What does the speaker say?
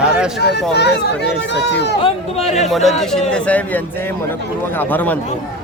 महाराष्ट्र काँग्रेस प्रदेश सचिव श्री मनोजजी शिंदे साहेब यांचे मनपूर्वक आभार मानतो.